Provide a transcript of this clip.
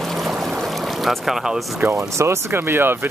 That's kind of how this is going. So this is going to be a video.